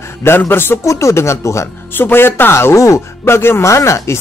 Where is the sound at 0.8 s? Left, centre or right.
Left.